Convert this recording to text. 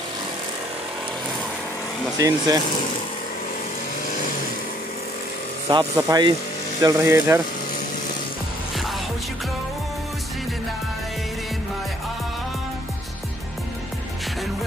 Machine से साफ सफाई चल रही है इधर।